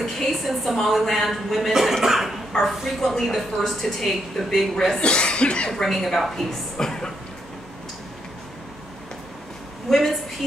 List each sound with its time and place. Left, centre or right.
0.0 s a woman's voice: centre
5.0 s speech: centre
5.7 s a woman's voice: centre
9.8 s a woman's voice: centre